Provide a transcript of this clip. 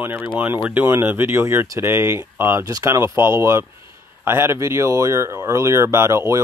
Everyone, we're doing a video here today, just kind of a follow-up. I had a video earlier about an oil